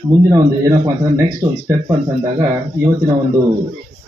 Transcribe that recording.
ಮುಂದಿನ ಒಂದು ಏನಪ್ಪಾ ಅಂತಂದ್ರೆ, ನೆಕ್ಸ್ಟ್ ಒಂದು ಸ್ಟೆಪ್ ಅಂತಂದಾಗ ಇವತ್ತಿನ ಒಂದು.